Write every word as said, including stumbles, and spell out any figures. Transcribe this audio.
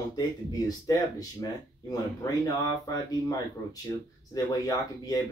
Want that to be established, man. You want to bring the R F I D microchip so that way y'all can be able